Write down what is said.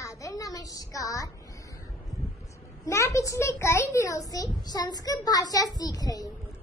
आदर नमस्कार। मैं पिछले कई दिनों से संस्कृत भाषा सीख रही हूँ।